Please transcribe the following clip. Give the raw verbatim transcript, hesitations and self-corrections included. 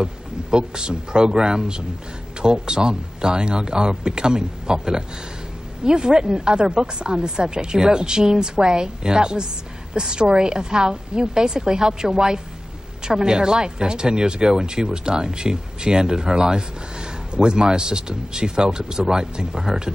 Books and programs and talks on dying are, are becoming popular. You've written other books on the subject. You Yes. wrote Jean's Way. Yes. That was the story of how you basically helped your wife terminate yes. her life, right? Yes, ten years ago when she was dying, she, she ended her life with my assistance. She felt it was the right thing for her to